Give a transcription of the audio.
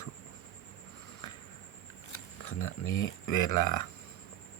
ขณะนี้เวลา